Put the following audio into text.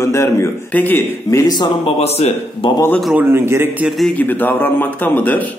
Göndermiyor. Peki Melisa'nın babası babalık rolünün gerektirdiği gibi davranmakta mıdır?